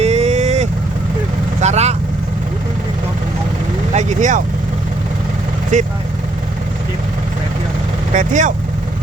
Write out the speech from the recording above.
สาระ ได้กี่เที่ยว 10 8 เที่ยว